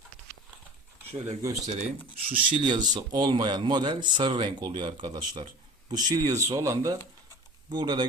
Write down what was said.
Şöyle göstereyim. Şu Şil yazısı olmayan model sarı renk oluyor arkadaşlar. Bu Şil yazısı olan da burada da.